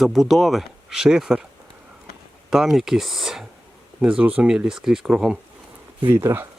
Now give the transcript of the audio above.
Забудови, шифер, там якісь незрозумілі скрізь кругом відра.